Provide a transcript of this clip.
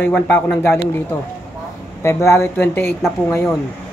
1 pa ako nang galing dito. February 28 na po ngayon.